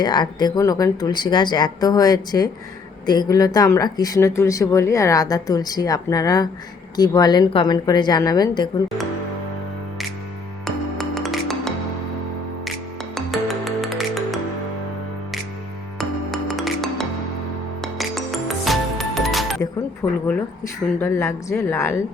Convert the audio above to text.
আর দেখুন ওখানে তুলসী গাছ এত হয়েছে, তো এগুলো তো আমরা কৃষ্ণ তুলসী বলি আর রাধা তুলসী, আপনারা কি বলেন কমেন্ট করে জানাবেন। দেখুন দেখুন ফুলগুলো কি সুন্দর লাগছে, লাল।